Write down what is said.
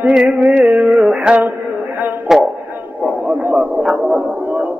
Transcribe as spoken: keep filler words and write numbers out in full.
بالحق.